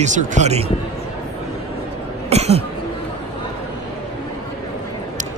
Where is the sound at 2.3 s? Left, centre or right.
Right.